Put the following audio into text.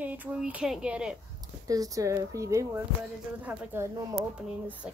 Cage where we can't get it because it's a pretty big one, but it doesn't have like a normal opening. It's like